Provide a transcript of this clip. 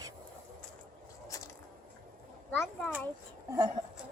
Bye guys.